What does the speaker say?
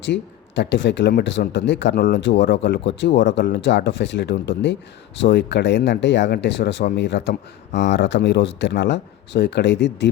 35 kilometres ఉంటుంది. కర్నూలు నుంచి ఓర్వకల్లుకి వచ్చి ఓర్వకల్లు నుంచి ఆటో ఫెసిలిటీ ఉంటుంది. సో ఇక్కడ ఏంటంటే యాగంటేశ్వర స్వామి రథం ఈరోజు తిరునాల. సో ఇక్కడ ఇది.